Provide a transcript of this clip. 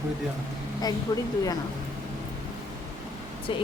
1 ভরি 2 আনা। আচ্ছা।